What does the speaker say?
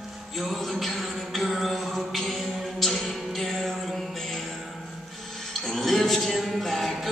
You're the kind of girl who can take down a man and lift him back.